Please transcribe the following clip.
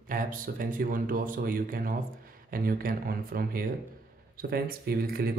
Apps. So friends, you want to off, so you can off and you can on from here. So friends, we will click.